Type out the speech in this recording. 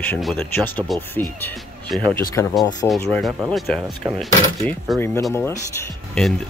With adjustable feet. See how it just kind of all folds right up? I like that. That's kind of nifty. Very minimalist. And